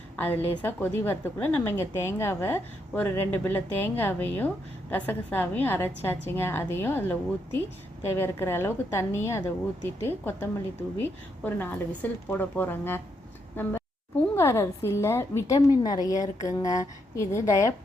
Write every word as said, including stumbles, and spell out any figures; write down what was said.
அது லேசாக கொதி வரத்துக்குள்ளே நம்ம இங்கே தேங்காவை ஒரு ரெண்டு பில்லை தேங்காவையும் கசகசாவையும் அரைச்சாச்சுங்க. அதையும் அதில் ஊற்றி தேவை இருக்கிற அளவுக்கு தண்ணியும் அதை ஊற்றிட்டு கொத்தமல்லி தூவி ஒரு நாலு விசில் போட போகிறோங்க. நம்ம பூங்கார் அரிசியில் விட்டமின் நிறைய இருக்குங்க. இது டய.